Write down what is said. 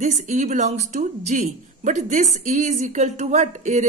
This E belongs to G, but this E is equal to what? A.